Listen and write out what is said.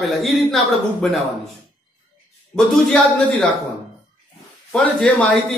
એ રીતના આપણે બુક બનાવવાની છે. બધું જ યાદ નથી રાખવાનું, પણ જે માહિતી.